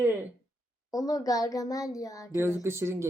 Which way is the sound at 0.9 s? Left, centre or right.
Left.